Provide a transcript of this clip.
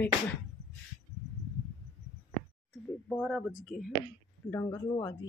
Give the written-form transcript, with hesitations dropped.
तो 12 बज गए हैं, डांगर नुहा दी।